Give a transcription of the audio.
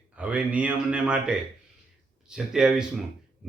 હવે નિયમને માટે 27મું.